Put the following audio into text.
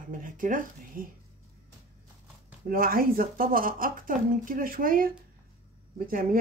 اعملها كده اهي. ولو عايزه الطبقة أكتر من كده شوية بتعمليها.